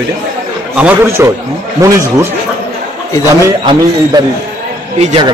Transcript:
আমার পরিচয় মনীষ ঘোষ। আমি এই বাড়ির এই জায়গা।